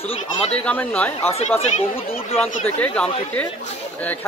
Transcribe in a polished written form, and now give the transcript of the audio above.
শুধু আমাদের গ্রামের নয়, আশেপাশে বহু দূর দূরান্ত থেকে গ্রাম থেকে।